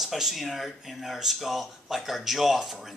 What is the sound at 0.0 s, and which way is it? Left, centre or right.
Speech, centre.